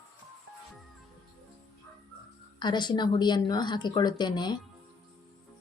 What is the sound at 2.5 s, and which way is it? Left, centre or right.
A woman's voice, centre.